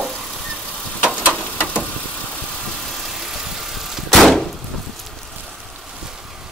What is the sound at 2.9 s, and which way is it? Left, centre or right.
Vehicle, centre.